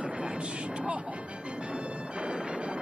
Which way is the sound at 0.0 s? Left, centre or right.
Right.